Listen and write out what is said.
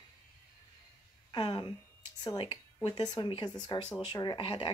So like with this one, because the scarf's a little shorter, I had to